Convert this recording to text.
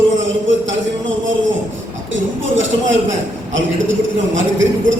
வருவாங்க. வரும்போது தலை சீவணும்னா ஒரு மாதிரி இருக்கும். அப்படி ரொம்ப ஒரு கஷ்டமாக இருப்பேன். அவளுக்கு எடுத்து கொடுத்து நான் மறுபடியும் திருப்பி கொடுத்து.